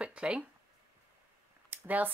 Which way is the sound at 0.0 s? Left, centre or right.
Centre.